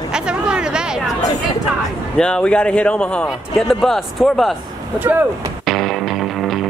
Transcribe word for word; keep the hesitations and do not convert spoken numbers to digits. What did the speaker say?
I thought we were going to bed. No, we gotta hit Omaha. Get in the bus, tour bus. Let's go.